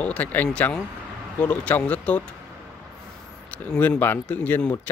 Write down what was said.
Mẫu thạch anh trắng có độ trong rất tốt, nguyên bản tự nhiên.